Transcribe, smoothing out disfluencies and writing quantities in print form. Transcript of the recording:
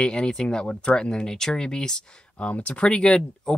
Anything that would threaten the Naturia Beast. It's a pretty good